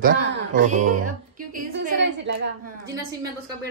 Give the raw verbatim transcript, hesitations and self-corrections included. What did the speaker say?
हाँ, ओहो। अब क्योंकि इस दूसरा ही लगा। जिना सिम में तो उसका।